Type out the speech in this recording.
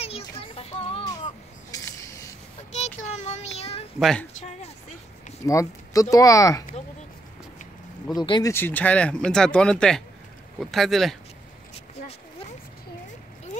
You're gonna fall. Okay, mommy. Bye. Nó tốt to à. Tôi cái gì chín chay này, mình xài to lên tệ. Có thay thế này.